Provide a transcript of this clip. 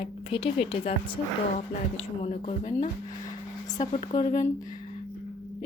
ফেটে ফেটে যাচ্ছে, তো আপনারা কিছু মনে করবেন না, সাপোর্ট করবেন।